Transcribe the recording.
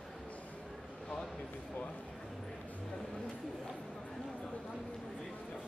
Called me before.